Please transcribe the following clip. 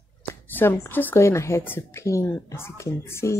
So I'm just going ahead to pin, as you can see.